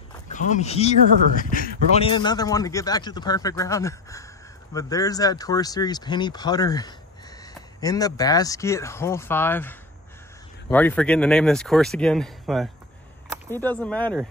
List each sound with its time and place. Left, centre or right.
0.3 s speech: left
2.0 s speech: centre